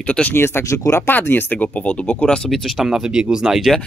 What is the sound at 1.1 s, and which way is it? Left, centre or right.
Speech, left.